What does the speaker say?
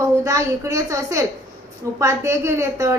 बहुधा इकडेच असेल. उपाध्ये गेले.